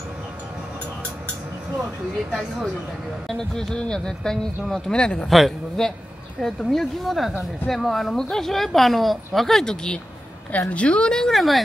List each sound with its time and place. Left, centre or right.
3.3 s speech: centre
4.9 s speech: centre
5.3 s a woman's voice: centre
10.5 s speech: left; by 11.6 s centre